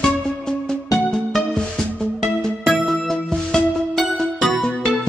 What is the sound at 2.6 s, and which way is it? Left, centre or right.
Music, centre.